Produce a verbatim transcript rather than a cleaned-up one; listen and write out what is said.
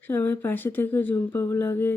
সবাই পাশে থেকে ঝুম্পা ব্লগে।